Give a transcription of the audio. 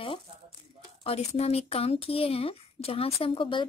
और इसमें हम एक काम किए हैं, जहाँ से हमको बल्ब।